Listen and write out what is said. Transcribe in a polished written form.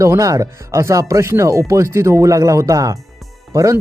होणार असा प्रश्न उपस्थित होऊ लागला होता. परंतु.